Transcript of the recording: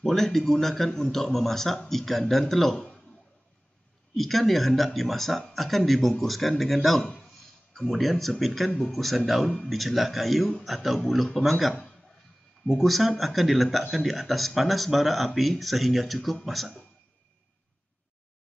Boleh digunakan untuk memasak ikan dan telur. Ikan yang hendak dimasak akan dibungkuskan dengan daun. Kemudian sepitkan bungkusan daun di celah kayu atau buluh pemanggang. Bungkusan akan diletakkan di atas panas bara api sehingga cukup masak.